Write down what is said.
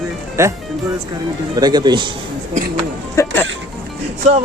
ഇവരൊക്കെ പോയി.